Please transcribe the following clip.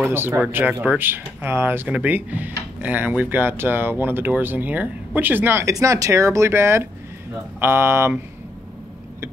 This is where Jack Burch is going to be, and we've got one of the doors in here, which is not, it's not terribly bad. No.